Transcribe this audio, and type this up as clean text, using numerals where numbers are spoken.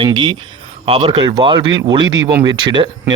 வழங்கி அவர்கள் வாழ்வில் ஒளி தீபம் ஏற்றிட.